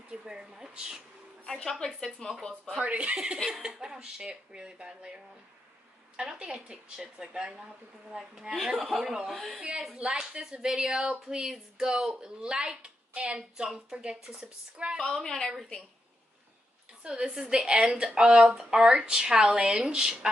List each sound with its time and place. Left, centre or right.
0.1 s speech: centre
1.4 s a woman's voice: centre
2.8 s a woman's voice: right; by 9.6 s centre
9.9 s a woman's voice: centre
13.6 s a woman's voice: centre
15.0 s a woman's voice: centre
17.0 s a woman's voice: centre